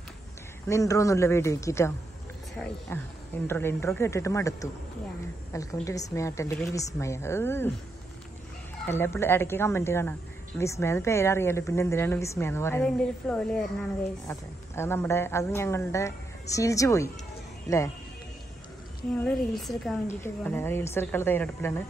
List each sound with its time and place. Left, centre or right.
0.7 s a woman's voice: centre
8.8 s a woman's voice: centre
19.1 s a woman's voice: centre